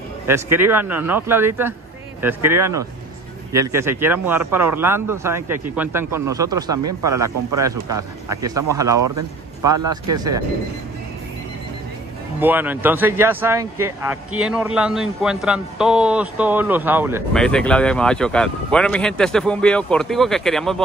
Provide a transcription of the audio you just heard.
Escríbanos, ¿no, Claudita? Sí. Escríbanos. Y el que se quiera mudar para Orlando, saben que aquí cuentan con nosotros también para la compra de su casa. Aquí estamos a la orden para las que sean. Bueno, entonces ya saben que aquí en Orlando encuentran todos los outlets. Me dice Claudia que me va a chocar. Bueno, mi gente, este fue un video cortico que queríamos